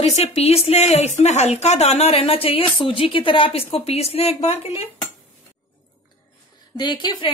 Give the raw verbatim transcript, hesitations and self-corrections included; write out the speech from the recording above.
इसे पीस ले। इसमें हल्का दाना रहना चाहिए, सूजी की तरह आप इसको पीस लें एक बार के लिए। देखिए फ्रेंड।